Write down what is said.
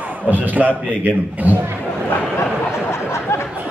Og så slap jeg igen.